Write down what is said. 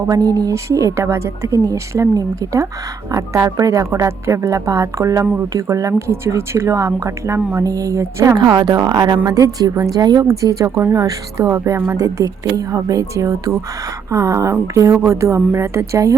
বানিয়ে নিয়ে এসি, এটা বাজার থেকে নিয়ে এসলাম নিমকিটা। আর তারপরে দেখো রাত্রেবেলা ভাত করলাম, রুটি করলাম, খিচুড়ি ছিল, আম কাটলাম, মানে এই হচ্ছে খাওয়া দাওয়া আর আমাদের জীবন। যাই হোক, যে যখন অসুস্থ হবে আমাদের দেখতেই হবে, যেহেতু গৃহবধূ আমরা, তো যাই হোক।